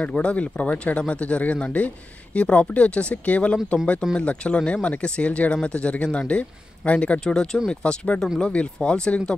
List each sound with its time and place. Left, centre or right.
0.1 s speech: centre